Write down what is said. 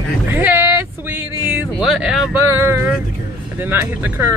Hey, sweeties, whatever. I did not hit the curb.